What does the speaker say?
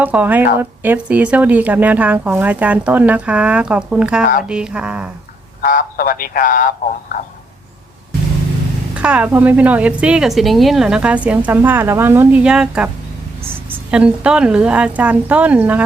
ขอให้ FC โชคดีกับแนวทางของอาจารย์ต้นนะคะ ขอบคุณค่ะ ครับ สวัสดีค่ะ ครับ สวัสดีครับผมครับ ค่ะพ่อแม่พี่น้อง FC กับสิได้ยินแหละนะคะ เสียงสัมภาษณ์ระหว่างนนทิยากับ อาจารย์ต้นหรืออาจารย์ต้นนะคะ